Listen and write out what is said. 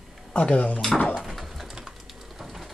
Ha quedado montada.